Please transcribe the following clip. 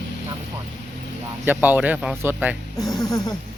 น้ำมันห่อน อย่าเป่าเด้อเอาสดไป